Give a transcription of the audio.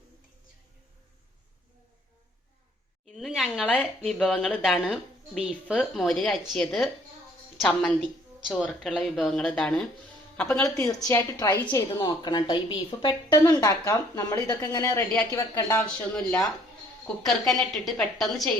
ഇന്ന് ഞങ്ങളെ വിഭവങ്ങൾ ഇതാണ്. ബീഫ്, മോര് കാച്ചിയത്, ചമ്മന്തി, ചോറുക്കുള്ള വിഭവങ്ങൾ ഇതാണ്. അപ്പം നിങ്ങൾ തീർച്ചയായിട്ടും ട്രൈ ചെയ്ത് നോക്കണം കേട്ടോ. ഈ ബീഫ് പെട്ടെന്ന് ഉണ്ടാക്കാം. നമ്മൾ ഇതൊക്കെ ഇങ്ങനെ റെഡിയാക്കി വെക്കേണ്ട ആവശ്യമൊന്നുമില്ല. കുക്കർക്ക് തന്നെ ഇട്ടിട്ട് പെട്ടെന്ന് ചെയ്ത്.